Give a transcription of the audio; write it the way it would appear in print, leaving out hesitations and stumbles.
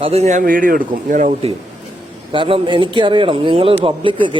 അത് ഞാൻ വീഡിയോ എടുക്കും, ഞാൻ ഔട്ട് ചെയ്യും. കാരണം എനിക്കറിയണം, നിങ്ങൾ പബ്ലിക്.